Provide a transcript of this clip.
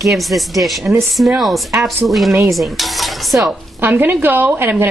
Gives this dish, and this smells absolutely amazing. So I'm going to go and I'm going to